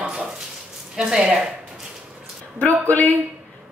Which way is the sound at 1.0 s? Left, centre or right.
Centre.